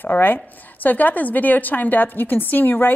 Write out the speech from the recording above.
All right. So I've got this video chimed up. You can see me right